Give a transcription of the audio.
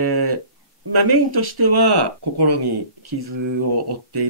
まあ、メインとしては心に傷を負ってい